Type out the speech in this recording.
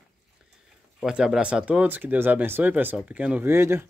Forte abraço a todos, que Deus abençoe, pessoal. Pequeno vídeo.